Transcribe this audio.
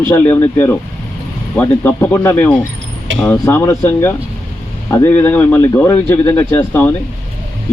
అంశాలు ఏమనెత్తారో వాటిని తప్పకుండా మేము సామరస్యంగా అదేవిధంగా మిమ్మల్ని గౌరవించే విధంగా చేస్తామని.